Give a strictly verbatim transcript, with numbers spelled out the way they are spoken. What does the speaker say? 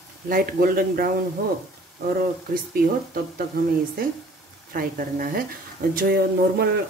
Light golden brown हो और crispy हो तब तक हमें इसे फ्राई करना है। जो नॉर्मल।